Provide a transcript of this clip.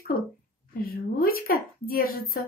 Жучка держится.